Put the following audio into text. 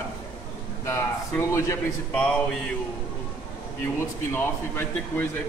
Da cronologia principal e o outro spin-off, vai ter coisa aí.